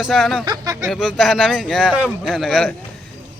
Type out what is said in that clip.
Sa ano, pinupuntahan namin. Yeah,